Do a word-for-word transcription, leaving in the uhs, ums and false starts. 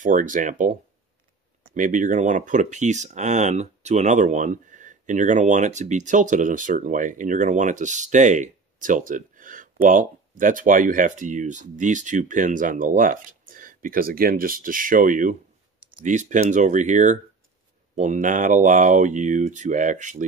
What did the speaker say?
For example, maybe you're gonna wanna put a piece on to another one, and you're gonna want it to be tilted in a certain way, and you're gonna want it to stay tilted. Well, that's why you have to use these two pins on the left, because again, just to show you, these pins over here will not allow you to actually